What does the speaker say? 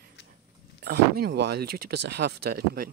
Meanwhile, YouTube doesn't have that, but